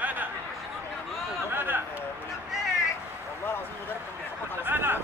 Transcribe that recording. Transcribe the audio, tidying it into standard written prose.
والله العظيم المدرب كان بيخبط على.